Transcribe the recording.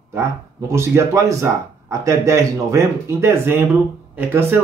tá? Não conseguir atualizar até 10 de novembro, em dezembro é cancelado.